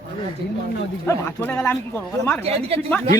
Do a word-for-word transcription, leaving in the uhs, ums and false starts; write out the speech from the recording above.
চলে গেলে আমি কি করবো? মার, মার।